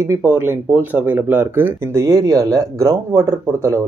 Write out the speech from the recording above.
EB power line poles அவைலபிளா இருக்கு. இந்த ஏரியால கிரவுண்ட் வாட்டர் பொறுத்தளவு.